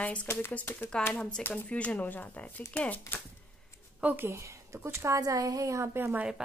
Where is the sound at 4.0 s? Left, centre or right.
Right.